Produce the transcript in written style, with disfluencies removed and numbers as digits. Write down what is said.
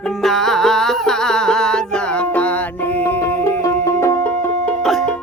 না জানি।